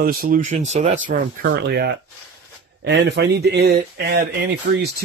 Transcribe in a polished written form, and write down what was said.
Solution. So that's where I'm currently at. And if I need to add antifreeze